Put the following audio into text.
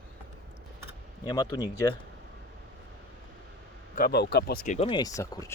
Nie ma tu nigdzie kawałka płaskiego miejsca, kurczę.